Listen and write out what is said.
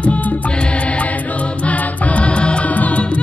Nyere m aka.